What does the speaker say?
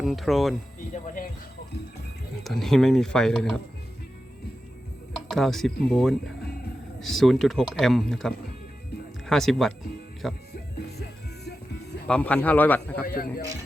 Control ตอนนี้ไม่มีไฟเลยนะครับ 90 โวลต์ 0.6 แอมป์นะครับ 50 วัตต์ครับ ปั๊ม1,500 วัตต์นะครับชุดนี้